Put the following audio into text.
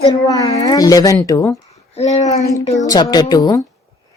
11 to 11 to chapter 2.